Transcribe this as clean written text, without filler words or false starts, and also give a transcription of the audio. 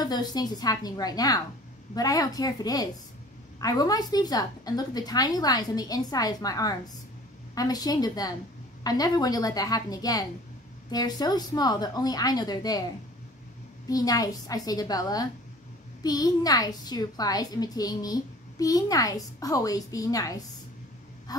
Of those things is happening right now, but I don't care if it is. I roll my sleeves up and look at the tiny lines on the inside of my arms. I'm ashamed of them. I'm never going to let that happen again. They are so small that only I know they're there. Be nice, I say to Bella. Be nice, she replies, imitating me. Be nice. Always be nice.